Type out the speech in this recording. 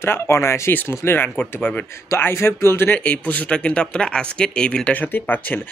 আপনারা অনায়াসে smoothly run করতে পারবেন। তো i5 12 জেনের এই প্রসেসরটা কিন্তু আপনারা আজকের এই বিলটার সাথে পাচ্ছেন।